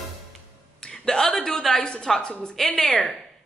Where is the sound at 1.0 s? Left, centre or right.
Centre.